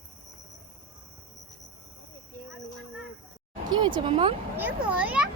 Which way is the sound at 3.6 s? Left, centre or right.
Centre.